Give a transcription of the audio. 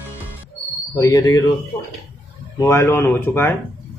और ये देखिए दोस्तों, मोबाइल ऑन हो चुका है।